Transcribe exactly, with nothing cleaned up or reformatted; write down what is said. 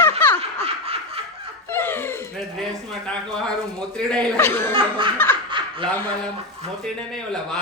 ને ડ્રેસમાં ટાંકવા હારું મોતીડાય લાવ્યો, લાંબા લાંબા મોતીડા નહીં, ઓલા.